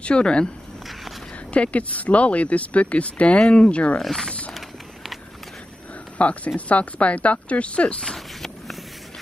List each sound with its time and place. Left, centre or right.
0.0 s speech: left
1.5 s speech: left
4.0 s speech: centre
6.1 s speech: left
8.0 s a sound: centre